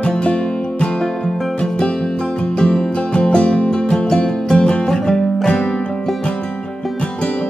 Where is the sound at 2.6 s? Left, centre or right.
Left.